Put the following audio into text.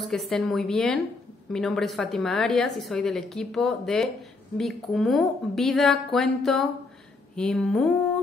Que estén muy bien. Mi nombre es Fátima Arias y soy del equipo de Bicumú, Vida, Cuento y Música.